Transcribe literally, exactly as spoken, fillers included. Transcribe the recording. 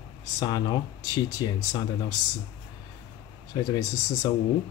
三哦，七减三得到四，所以这边是四十五。